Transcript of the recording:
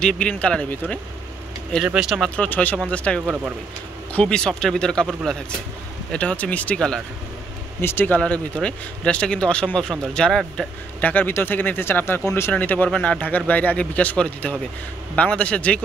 Deep green কালারের ভিতরে। এটার প্রাইসটা মাত্র 650 টাকা করে পড়বে। খুবই সফটের ভিতরে কাপড়গুলো থাকছে। এটা হচ্ছে মিষ্টি কালার, মিষ্টি কালারের ভিতরে ড্রেসটা কিন্তু অসম্ভব সুন্দর। যারা ঢাকার ভিতর থেকে নিতে চান আপনার কন্ডিশনে নিতে পারবেন, আর ঢাকার বাইরে আগে বিকাশ করে দিতে হবে। বাংলাদেশের যে